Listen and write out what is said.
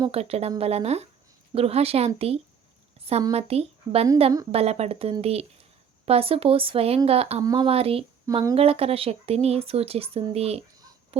కట్టడం వలన గృహశాంతి, సమ్మతి, బంధం బలపడుతుంది. పసుపు స్వయంగా అమ్మవారి మంగళకర శక్తిని సూచిస్తుంది.